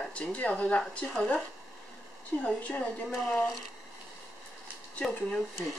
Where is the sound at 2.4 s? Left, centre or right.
Centre.